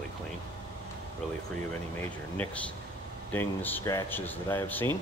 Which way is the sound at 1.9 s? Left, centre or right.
Centre.